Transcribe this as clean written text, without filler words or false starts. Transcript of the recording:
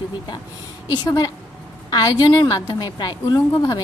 প্রতিযোগিতা এসবের আয়োজনের মাধ্যমে প্রায় উলঙ্গভাবে।